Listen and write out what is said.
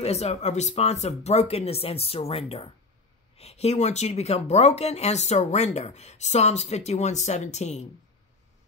Is a response of brokenness and surrender. He wants you to become broken and surrender. Psalms 51:17.